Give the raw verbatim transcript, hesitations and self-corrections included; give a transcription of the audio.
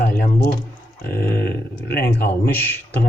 Halen bu e, renk almış.